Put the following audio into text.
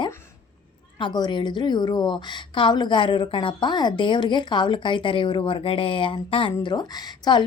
ಆಗ ಅವ್ರು ಹೇಳಿದ್ರು, ಇವರು ಕಾವಲುಗಾರರು ಕಣಪ್ಪ, ದೇವ್ರಿಗೆ ಕಾವಲು ಕಾಯ್ತಾರೆ ಇವರು ಹೊರ್ಗಡೆ ಅಂತ ಅಂದರು. ಸೊ ಅಲ್ಲಿ.